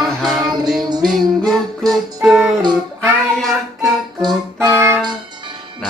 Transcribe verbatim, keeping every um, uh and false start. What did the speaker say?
Hari Minggu ku turut ayah ke kota.